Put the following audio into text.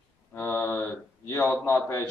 Є одна течія.